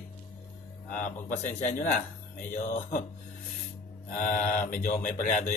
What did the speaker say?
Pagpasensya nyo na. Medyo may palyado.